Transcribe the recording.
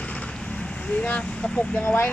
ดีนะกระปุกยังเอาไว้